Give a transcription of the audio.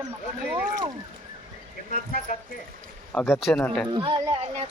A gat che nan te.